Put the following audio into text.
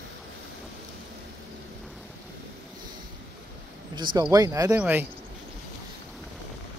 We just got to wait now, don't we?